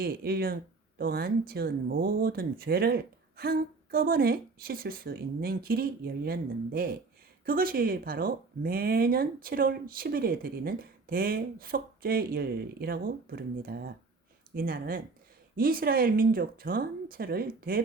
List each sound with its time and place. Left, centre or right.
0.0 s speech: right